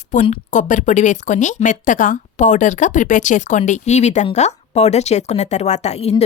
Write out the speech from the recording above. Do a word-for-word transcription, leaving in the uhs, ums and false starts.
Spoon కొబ్బరి పొడి వేసుకొని మెత్తగా పౌడర్గా ప్రిపేర్ చేసుకోండి. ఈ విధంగా పౌడర్ చేసుకున్న తర్వాత ఇందులో.